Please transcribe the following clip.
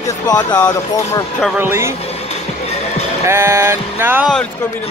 Just bought the former Trevor Lee, and now it's going to be the